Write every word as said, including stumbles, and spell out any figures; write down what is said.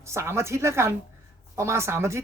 สามอาทิตย์แล้วกัน ประมาณ สาม อาทิตย์